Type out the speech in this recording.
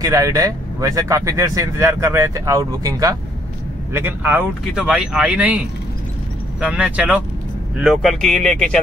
की राइड है। वैसे काफ़ी देर से इंतजार कर रहे थे आउट बुकिंग का, लेकिन आउट की तो भाई आई नहीं, तो हमने चलो लोकल की ही लेके चल।